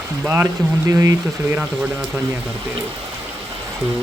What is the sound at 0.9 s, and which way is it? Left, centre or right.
Speech, right.